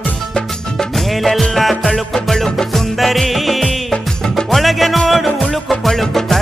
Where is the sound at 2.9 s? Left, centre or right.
Centre.